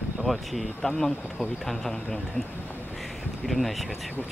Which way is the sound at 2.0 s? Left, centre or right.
Left.